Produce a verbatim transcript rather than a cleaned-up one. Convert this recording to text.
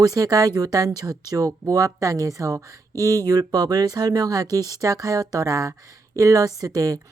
모세가 요단 저쪽 모압 땅에서 이 율법을 설명하기 시작하였더라. 일러스되.